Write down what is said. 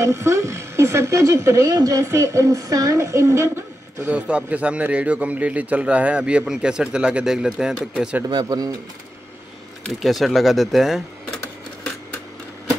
Thankful कि सत्यजीत रे जैसे इंसान इंडियन। तो दोस्तों आपके सामने रेडियो कम्प्लीटली चल रहा है। अभी अपन कैसेट चला के देख लेते हैं। तो कैसेट में अपन ये कैसेट लगा देते हैं।